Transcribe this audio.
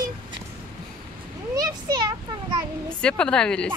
Мне все понравились. Все понравились?